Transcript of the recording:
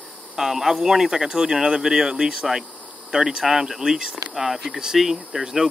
I've worn these, like I told you in another video, at least like 30 times at least. If you can see, there's no